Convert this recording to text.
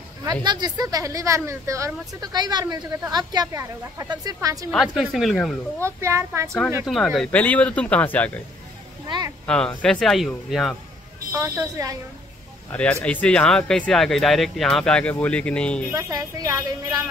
मतलब जिससे पहली बार मिलते हो, और मुझसे तो कई बार मिल चुके, तो अब क्या प्यार होगा, खत्म। सिर्फ 5 ही मिनट। आज कैसे मिल गए हम लोग? वो प्यार 5 कहाँ से तुम आ गई? पहले ये बताओ तुम कहाँ से आ गए? मैं? हाँ, कैसे आई हो यहाँ? ऑटो से आई हूँ। अरे यार, ऐसे यहाँ कैसे आ गई? डायरेक्ट यहाँ पे आके बोली कि नहीं? बस ऐसे ही आ गई। मेरा।